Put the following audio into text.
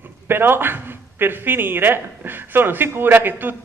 Però, per finire, sono sicura che tutti